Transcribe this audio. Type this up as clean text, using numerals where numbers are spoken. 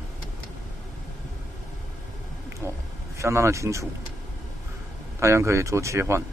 哦，相当的清楚，它一样可以做切换。